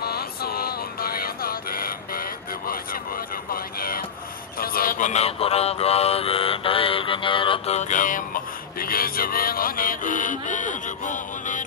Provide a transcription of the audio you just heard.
སོགས་འབུམ་དང་ཡང་དག་ལྡན་པའི། སྡིག་པ་ཆེན་པོ་འཇོམས་པ་ཉིད། ཕྱག་འཚལ་ཀུན་ནས་བསྐོར་རབ་དགའ་བའི། དགྲ་ཡི་ལུས་ནི་རབ་ཏུ་འགེམས་མ། ཡི་གེ་བཅུ་པའི་ངག་ནི་བཀོད་པའི། རིག་པ་ཧཱུྃ་ལས།